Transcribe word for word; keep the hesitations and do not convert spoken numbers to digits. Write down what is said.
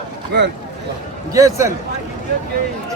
बर, घे चल.